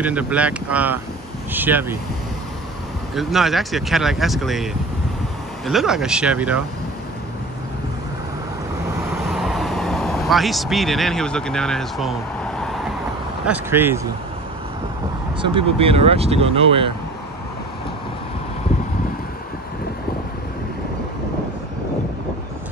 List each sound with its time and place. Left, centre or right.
0.0 s speech: centre
3.2 s speech: centre
5.7 s speech: centre
9.3 s speech: centre
15.4 s speech: centre